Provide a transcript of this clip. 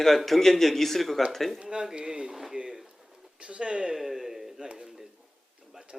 경쟁력이 있을 것 같아요? 생각이 이게 추세나 이런 데 맞춰.